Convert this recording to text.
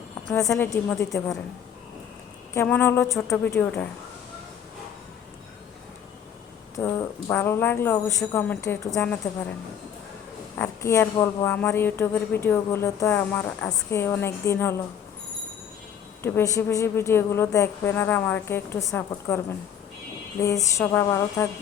আপনারা চাইলে ডিমও দিতে পারেন। কেমন হলো ছোট্ট ভিডিওটা? তো ভালো লাগলে অবশ্যই কমেন্টে একটু জানাতে পারেন। আর কি আর বলবো, আমার ইউটিউবের ভিডিওগুলো তো আমার আজকে অনেক দিন হলো, একটু বেশি বেশি ভিডিওগুলো দেখবেন আর আমাকে একটু সাপোর্ট করবেন প্লিজ। সবাই ভালো থাকবেন।